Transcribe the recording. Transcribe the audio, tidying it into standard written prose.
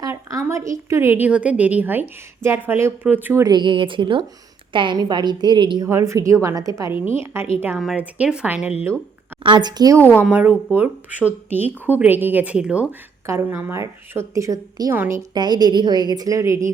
আর আমার একটু রেডি হতে দেরি হয়, যার ফলে ও প্রচুর রেগে গেছিলো। তাই আমি বাড়িতে রেডি হওয়ার ভিডিও বানাতে পারিনি। আর এটা আমার আজকের ফাইনাল লুক। আজকেও ও আমার উপর সত্যি খুব রেগে গেছিলো, কারণ আমার সত্যি সত্যি অনেকটাই দেরি হয়ে গেছিলো রেডি।